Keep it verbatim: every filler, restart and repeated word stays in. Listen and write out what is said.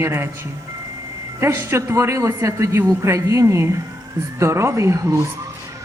Речі. Те, що творилося тоді в Україні, здоровий глузд.